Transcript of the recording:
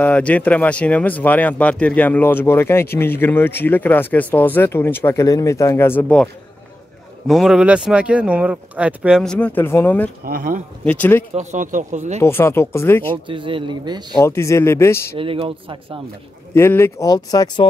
Gentra mashinamiz variant barterga ham iloji bor ekan. 2023 yili, kraskasi toza, 4-pokoleniya metan gazi bor. Nomeri bilasizmi aka? Nomer aytib qo'yamizmi? Telefon nomer? Aha. Nechilik? 99lik. 99lik. 655. 655. 56 81. 56 80.